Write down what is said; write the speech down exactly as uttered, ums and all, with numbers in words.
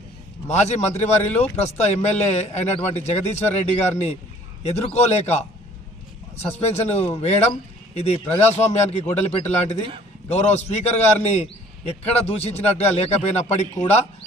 మాజీ మంత్రివర్యులు, ప్రస్తుత ఎమ్మెల్యే అయినటువంటి జగదీశ్వర్ రెడ్డి గారిని ఎదుర్కోలేక సస్పెన్షన్ వేయడం ఇది ప్రజాస్వామ్యానికి గొడ్డలిపెట్టు లాంటిది. గౌరవ స్పీకర్ గారిని ఎక్కడ దూషించినట్టుగా లేకపోయినప్పటికీ కూడా.